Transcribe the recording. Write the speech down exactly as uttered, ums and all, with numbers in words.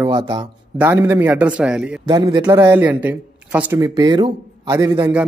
తర్వాత దాని మీద మీ అడ్రస్ రాయాలి. దాని మీద ఎట్లా రాయాలి అంటే ఫస్ట్ మీ పేరు, అదేవిధంగా.